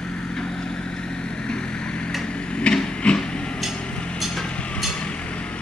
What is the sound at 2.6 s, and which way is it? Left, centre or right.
Train, left.